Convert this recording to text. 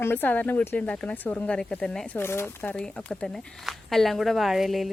നമ്മൾ സാധാരണ വീട്ടിലുണ്ടാക്കുന്ന ചോറും കറിയൊക്കെ തന്നെ, ചോറ് കറി ഒക്കെ തന്നെ എല്ലാം കൂടെ വാഴയിലയിൽ.